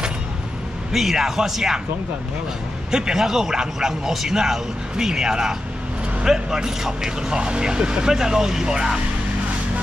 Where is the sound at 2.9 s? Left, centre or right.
Centre.